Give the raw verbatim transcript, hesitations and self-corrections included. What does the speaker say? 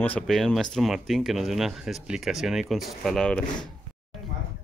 Vamos a pedir al maestro Martín que nos dé una explicación ahí con sus palabras.